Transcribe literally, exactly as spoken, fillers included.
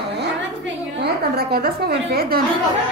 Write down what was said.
Eh? Te'n recordes que ho hem fet? Doncs.